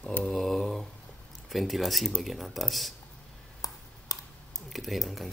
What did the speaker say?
ventilasi bagian atas. Kita hilangkan.